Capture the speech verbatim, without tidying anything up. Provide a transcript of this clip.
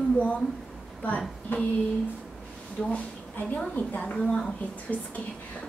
Warm, but he don't. I think he doesn't want or he too scared.